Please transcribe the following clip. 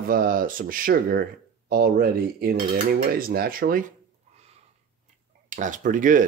Some sugar already in it anyways, naturally. That's pretty good.